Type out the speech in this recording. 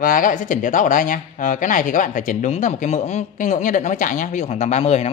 Và các bạn sẽ chỉnh tiểu tốc ở đây nha. Cái này thì các bạn phải chỉnh đúng theo một cái ngưỡng nhất định nó mới chạy nha. Ví dụ khoảng tầm 30 thì nó.